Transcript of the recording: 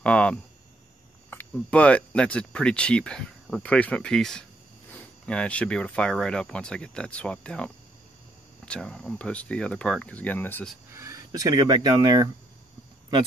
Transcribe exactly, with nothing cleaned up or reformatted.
Um, but that's a pretty cheap replacement piece. And it should be able to fire right up once I get that swapped out. So I'm gonna post the other part because again, this is just gonna go back down there. That's